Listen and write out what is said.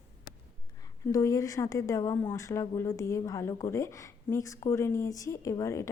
দইয়ের সাথে দেওয়া মশলাগুলো দিয়ে ভালো করে মিক্স করে নিয়েছি। এবার এটা।